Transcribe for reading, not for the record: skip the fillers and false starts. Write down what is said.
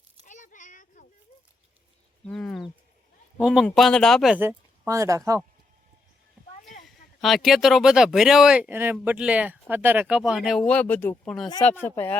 ઉમંગ પાંદડા આપે છે, પાંદડા ખાવ. હા, કેતરો બધા ભર્યા હોય એને બદલે અત્યારે કપા ને એવું હોય બધું, પણ સાફ સફાઈ.